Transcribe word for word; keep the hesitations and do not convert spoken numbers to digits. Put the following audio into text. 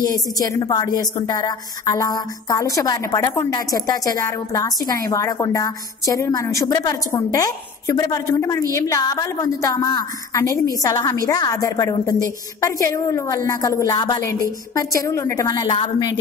వేసి చెరువును పాడు చేసుకుంటారా? అలా కాలుష్య బారిన పడకుండా చెత్త చెదారు ప్లాస్టిక్ అనేవి వాడకుండా చెరువును మనం శుభ్రపరచుకుంటే శుభ్రపరచుకుంటే మనం ఏం లాభాలు పొందుతామా అనేది మీ సలహా మీద ఆధారపడి ఉంటుంది. మరి చెరువుల వలన కలుగు లాభాలు ఏంటి? మరి చెరువులు ఉండటం వలన లాభం ఏంటి?